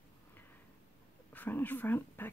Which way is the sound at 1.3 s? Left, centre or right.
Left.